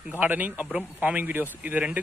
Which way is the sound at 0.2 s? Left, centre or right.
Right.